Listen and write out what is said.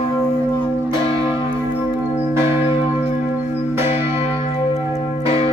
(no speech)